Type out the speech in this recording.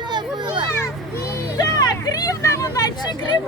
Так, рівна вона чи крива?